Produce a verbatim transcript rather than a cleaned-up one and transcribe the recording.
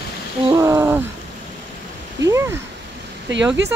우와. 이야. 여기서.